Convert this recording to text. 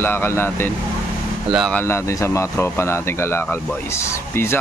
Kalakal natin. Kalakal natin sa mga tropa natin, Kalakal Boys. Peace out.